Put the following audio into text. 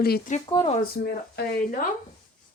Літріко, розмір L.